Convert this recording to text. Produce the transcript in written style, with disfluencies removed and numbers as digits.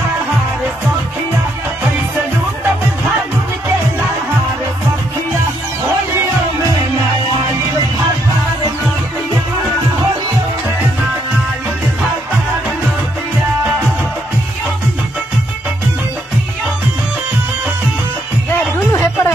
हार सखिया, कैसे लूटब फागुन के लहार सखिया, होलियो में ना आइल भातार नतिया, होलियो में ना आइल भातार नतिया। रे दुनू हे पर।